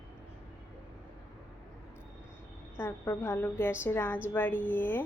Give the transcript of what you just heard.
তারপর ভালো গ্যাসের আঁচ বাড়িয়ে।